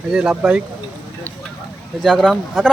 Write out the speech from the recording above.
এই যে লাভ বাইক, এই যে আকরাম। আকরাম।